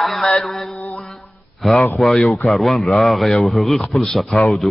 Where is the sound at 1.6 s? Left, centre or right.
Centre.